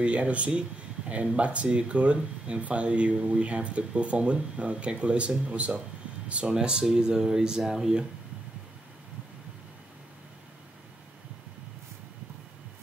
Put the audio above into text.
VSOC and battery current, and finally we have the performance calculation also. So let's see the result here.